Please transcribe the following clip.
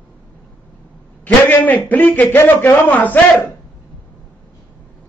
Que alguien me explique qué es lo que vamos a hacer.